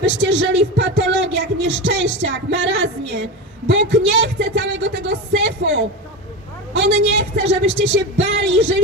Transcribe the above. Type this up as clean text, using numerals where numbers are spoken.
Żebyście żyli w patologiach, nieszczęściach, marazmie. Bóg nie chce całego tego syfu. On nie chce, żebyście się bali i żyli.